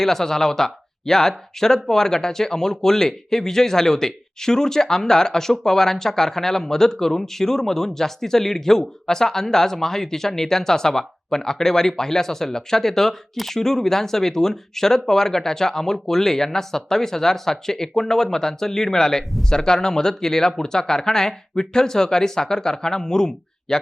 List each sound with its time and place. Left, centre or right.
0.0 s speech: centre